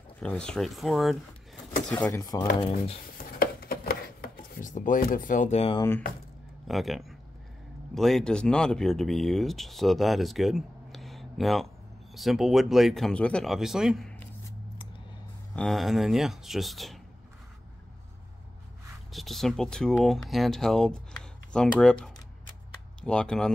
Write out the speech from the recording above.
Fairly straightforward. Let's see if I can find, here's the blade that fell down. Okay. Blade does not appear to be used, so that is good. Now, simple wood blade comes with it, obviously. And then, yeah, it's just a simple tool, handheld, thumb grip, lock and unlock.